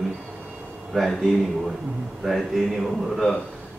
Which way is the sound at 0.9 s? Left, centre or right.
Centre.